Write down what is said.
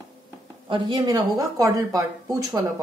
और ये मेरा होगा कॉडल पार्ट, पूंछ वाला पार्ट।